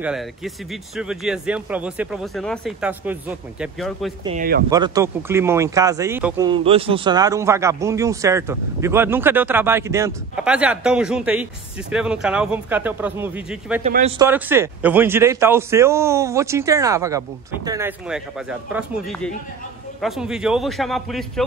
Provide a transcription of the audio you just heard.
Galera, que esse vídeo sirva de exemplo pra você não aceitar as coisas dos outros, mano, que é a pior coisa que tem aí, ó. Agora eu tô com o climão em casa aí, tô com dois funcionários, um vagabundo e um certo. Bigode nunca deu trabalho aqui dentro. Rapaziada, tamo junto aí. Se inscreva no canal, vamos ficar até o próximo vídeo aí que vai ter mais história com você. Eu vou endireitar o seu, vou te internar, vagabundo. Vou internar esse moleque, rapaziada. Próximo vídeo aí. Próximo vídeo eu vou chamar a polícia pra você.